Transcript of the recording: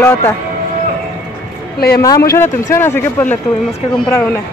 Pelota. Le llamaba mucho la atención, así que pues le tuvimos que comprar una.